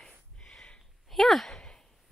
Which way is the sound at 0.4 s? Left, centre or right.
Centre.